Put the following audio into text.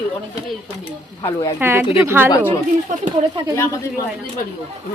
অনেক জায়গায় এরকম নেই। ভালো। হ্যাঁ, একদিকে ভালো। জিনিসপত্র পরে থাকে, কিন্তু চুরি হয় না। বাড়িও।